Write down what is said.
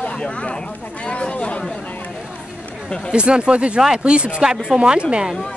This is on 4th of July. Please subscribe to Full Monty Man.